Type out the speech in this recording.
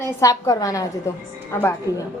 સાફ કરવાના હજુ તો આ બાકી છે.